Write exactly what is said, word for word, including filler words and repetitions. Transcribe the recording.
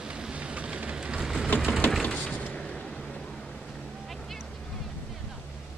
I seriously can't even stand up.